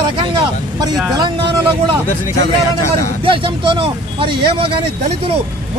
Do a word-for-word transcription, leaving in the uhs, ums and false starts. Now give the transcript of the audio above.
రకంగా మరి తెలంగాణలో కూడా చేయాలనే మరి ఉద్దేశంతోనూ మరి ఏమో గాని దళితులు.